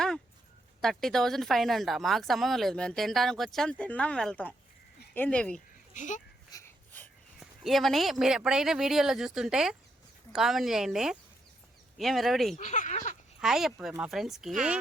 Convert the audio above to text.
30,000 fine అంట. మాకు సంబంధం లేదు, మేము తినడానికి వచ్చాం, తిన్నాం, వెళ్తాం. ఏం దేవి ఏమని మీరు ఎప్పుడైనా వీడియోలో చూస్తుంటే కామెంట్ చేయండి. ఏమి రౌడీ, హాయ్ చెప్పవే మా ఫ్రెండ్స్కి.